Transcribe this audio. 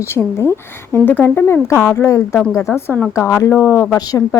అనిపించింది. ఎందుకంటే మేము కార్లో వెళ్తాం కదా, సో నా కార్లో వర్షం.